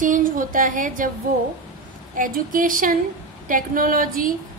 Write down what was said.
Change होता है जब वो एजुकेशन, टेक्नोलॉजी।